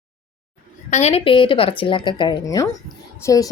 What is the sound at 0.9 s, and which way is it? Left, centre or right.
A woman's voice, left.